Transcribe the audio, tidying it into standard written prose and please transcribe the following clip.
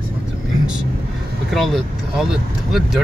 On the beach. Look at all the dirt.